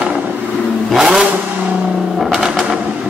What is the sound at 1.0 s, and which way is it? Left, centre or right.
Vehicle, centre.